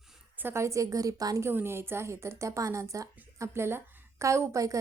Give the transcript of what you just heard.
सकाळीच एक घरी पान घेऊन यायचं आहे. तर त्या पानाचा आपल्याला काय उपाय